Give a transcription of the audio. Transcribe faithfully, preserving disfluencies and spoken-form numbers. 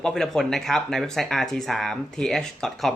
ป๊อปพิรพลนะครับ ในเว็บไซต์ อาร์ จี สาม ที เอช ดอท คอม.